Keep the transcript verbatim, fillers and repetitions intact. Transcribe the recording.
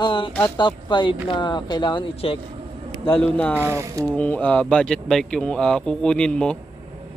Uh, at top five na kailangan i-check, lalo na kung uh, budget bike yung uh, kukunin mo.